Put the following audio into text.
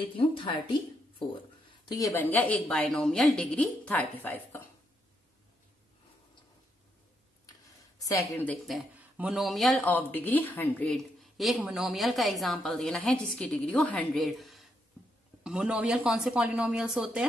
देती हूँ 34। तो ये बन गया एक बाइनोमियल डिग्री 35 का। सेकंड देखते हैं, monomial of degree 100। एक मोनोमियल का एग्जाम्पल देना है जिसकी डिग्री हो 100। मोनोमियल कौन से पॉलिनोमियल्स होते हैं?